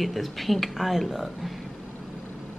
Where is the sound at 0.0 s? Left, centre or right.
Centre.